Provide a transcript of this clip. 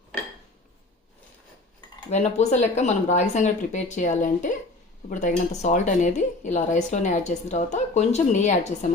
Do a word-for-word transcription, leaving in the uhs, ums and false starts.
వెన్నపూస లెక్క మనం రాగి సంగటి ప్రిపేర్ చేయాలంటే ఇప్పుడు తగినంత సాల్ట్ అనేది ఇలా రైస్లోనే యాడ్ చేసిన తర్వాత కొంచెం నెయ్యి యాడ్ చేసాము.